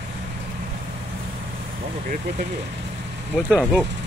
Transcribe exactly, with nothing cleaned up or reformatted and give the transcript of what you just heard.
Marco, ¿querés puesta ayuda? Vuelta las dos.